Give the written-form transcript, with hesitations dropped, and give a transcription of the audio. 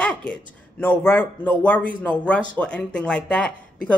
Package. No worries, no rush or anything like that, because